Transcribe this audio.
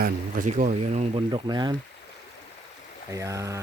Yan, kasi ko, yun ang bundok na yan. Kaya.